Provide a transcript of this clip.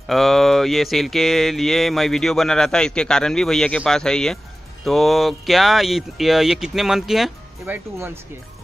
ये सेल के लिए मैं वीडियो बना रहा था, इसके कारण भी भैया के पास है ये। तो क्या ये कितने मंथ की है? ये भाई 2 मंथ्स की है।